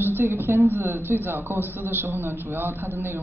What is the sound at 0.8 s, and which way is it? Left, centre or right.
A man's voice, right.